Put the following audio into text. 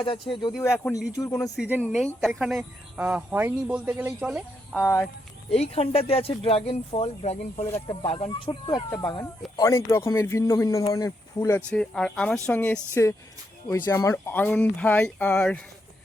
আছে, যদিও এখন লিচুর কোনো সিজন নেই, তাই এখানে হয়নি বলতে গেলেই চলে। আর এইখানটাতে আছে ড্রাগন ফল, ড্রাগন ফলের একটা বাগান, ছোট্ট একটা বাগান, অনেক রকমের ভিন্ন ভিন্ন ধরনের ফুল আছে। আর আমার সঙ্গে এসছে ওই যে আমার অয়ন ভাই আর।